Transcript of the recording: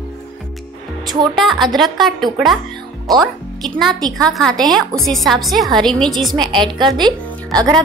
छोटा अदरक का टुकड़ा और कितना तीखा खाते हैं उस हिसाब से हरी मिर्च इसमें ऐड कर दी। अगर आप